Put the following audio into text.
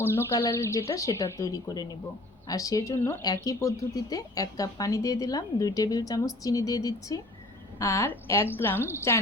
অন্য কালারের যেটা সেটা তৈরি করে নেব। আর সেজন্য একই পদ্ধতিতে 1 কাপ পানি দিয়ে দিলাম, 2 টেবিল চামচ চিনি দিয়ে দিচ্ছি আর 1 গ্রাম।